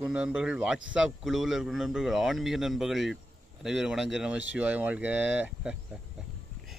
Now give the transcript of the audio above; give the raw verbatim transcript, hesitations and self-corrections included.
நண்பர்கள், வாட்ஸ்அப் குழுவில் இருக்கிற நண்பர்கள், ஆன்மீக நண்பர்கள் அனைவரும் வணங்குகிற நம சிவாயம் வாழ்க.